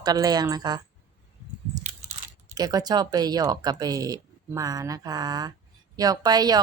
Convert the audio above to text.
กันแรงนะคะ แกก็ชอบไปหยอกกับไปหมานะคะ หยอกไปหยอก